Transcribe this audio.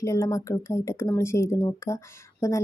വീട്ടിലുള്ള മക്കൾക്കായിട്ടൊക്കെ നമ്മൾ ചെയ്ത് നോക്കുക. അപ്പോൾ നല്ല.